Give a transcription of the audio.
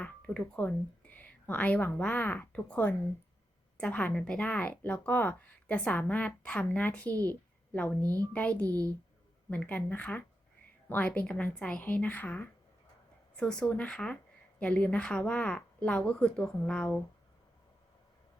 ทุกๆคน หมอไอหวังว่าทุกคน จะผ่านมันไปได้ แล้วก็จะสามารถทำหน้าที่เหล่านี้ได้ดีเหมือนกันนะคะ หมอไอเป็นกำลังใจให้นะคะ สู้ๆนะคะ อย่าลืมนะคะว่าเราก็คือตัวของเรา